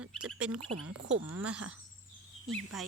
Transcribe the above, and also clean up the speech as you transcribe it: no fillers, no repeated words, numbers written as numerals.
จะเป็นขมๆอะค่ะ นี่ใบ